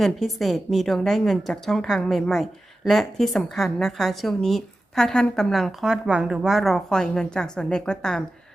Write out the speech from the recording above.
งินพิเศษ มีดวงได้เงินจากช่องทางใหม่ ๆ และที่สำคัญนะคะ ช่วงนี้ถ้าท่านกำลังคาดหวังหรือว่ารอคอยเงินจากส่วนใดก็ตาม